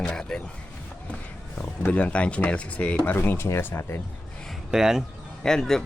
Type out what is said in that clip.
Natin. So, bili lang tayong tsinelas kasi marumi yung tsinelas natin. So, yan. Yan,